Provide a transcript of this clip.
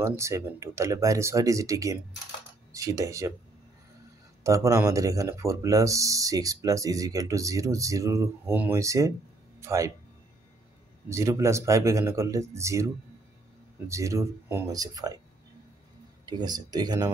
1 7 2। তাহলে বাইরে 6 ডিজিটে গেম, সিধা হিসাব। তারপর আমাদের এখানে 4 plus 6 plus is equal to 0, জিরোর হোম হয়েছে 5, 0 প্লাস 5 এখানে করলে 0, জিরোর হোম হয়েছে 5, ঠিক আছে। তো এখানে।